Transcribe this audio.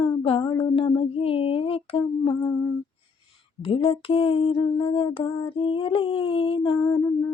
ಬಾಳು ನಮಗೇಕಮ್ಮ. ಬೆಳಕೇ ಇಲ್ಲದ ದಾರಿಯಲಿ ನಾನು.